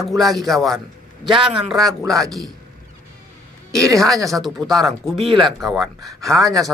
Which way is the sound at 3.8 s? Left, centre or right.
Centre.